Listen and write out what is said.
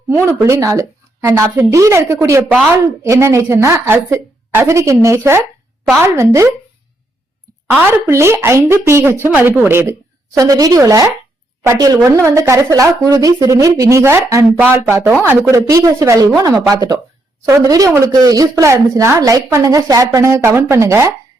3.4. And option டில இருக்கக்கூடிய பால் என்ன நேச்சர்னா acidic in nature. பால் வந்து 6.5 pH மதிப்பு உடையது. ஸோ இந்த வீடியோல பட்டியல் 1 வந்து கரைசலா குருதி, சிறுநீர், வினிகர் அண்ட் பால் பார்த்தோம். அது கூட pH வேல்யூவும் நம்ம பார்த்துட்டோம். ஸோ இந்த வீடியோ உங்களுக்கு யூஸ்ஃபுல்லா இருந்துச்சுன்னா லைக் பண்ணுங்க, ஷேர் பண்ணுங்க, கமெண்ட் பண்ணுங்க.